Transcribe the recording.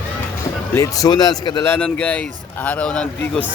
Litsunan sa kadalanan, guys. Araw ng Digos.